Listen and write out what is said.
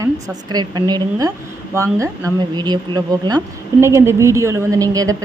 Subscribe பண்ணிவிடுங்க. வாங்க நம்ம வீடியோக்குள்ளே போகலாம். இன்றைக்கி இந்த வீடியோவில் வந்து நீங்கள் எதை